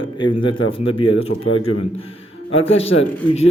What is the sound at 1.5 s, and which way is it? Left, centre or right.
Speech, left.